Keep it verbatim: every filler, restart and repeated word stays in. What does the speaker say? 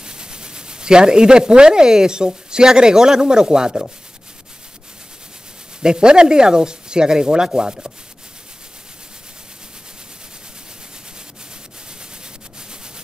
Se, y después de eso se agregó la número cuatro. Después del día dos se agregó la cuatro.